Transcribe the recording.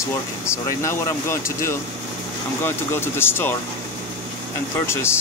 Working. So right now what I'm going to do, I'm going to go to the store and purchase.